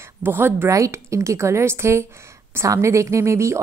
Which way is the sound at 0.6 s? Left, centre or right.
Right.